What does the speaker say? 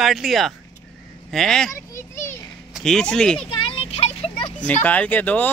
काट लिया हैं, खींच ली, निकाल के दो।